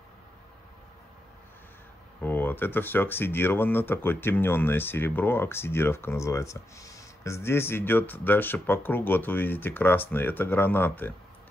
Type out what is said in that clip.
Вот, это все оксидировано, такое темненное серебро, оксидировка называется. Здесь идет дальше по кругу, вот вы видите красные, это гранаты.